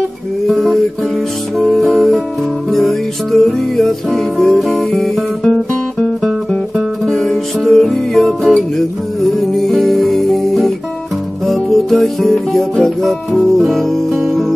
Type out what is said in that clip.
Έκλεισε μια ιστορία θλιβερή, μια ιστορία πονεμένη από τα χέρια π' αγαπώ.